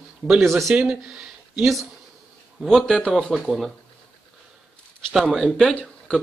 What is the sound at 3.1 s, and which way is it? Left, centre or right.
Speech, centre.